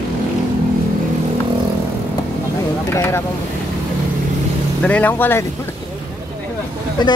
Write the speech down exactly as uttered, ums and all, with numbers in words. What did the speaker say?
Pinahirapan mo. Dali lang pala, hindi.